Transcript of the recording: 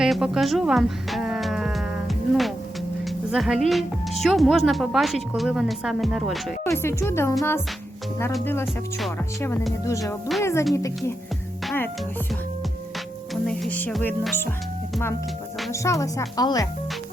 Я покажу вам, ну, взагалі, що можна побачити, коли вони саме народжують. Ось чудо у нас народилося вчора. Ще вони не дуже облизані такі. Знаєте, ось у них ще видно, що від мамки позалишалося, але.